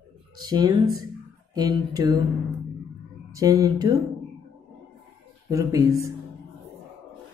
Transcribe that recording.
Change into rupees.